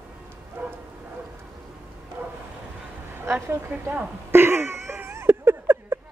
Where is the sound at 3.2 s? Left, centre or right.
Right.